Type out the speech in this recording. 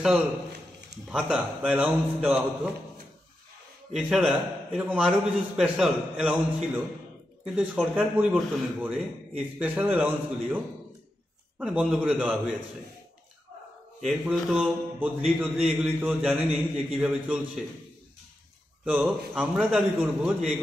Special ভাতা বা allowance দেওয়া হতো। এছাড়া এরকম আরও কিছু স্পেশাল অ্যালাউন্স ছিল, কিন্তু সরকার পরিবর্তনের পরে এই স্পেশাল অ্যালাউন্সগুলিও মানে বন্ধ করে দেওয়া হয়েছে। এরপরে তো বদলি টদলি এগুলি তো জানেনই যে কীভাবে চলছে। তো আমরা দাবি করব যে।